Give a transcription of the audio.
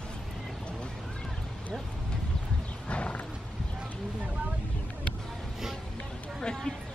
Yep.